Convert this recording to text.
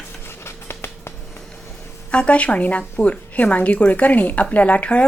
आकाशवाणी नागपूर. हेमांगी कुलकर्णी आपल्याला ठळक.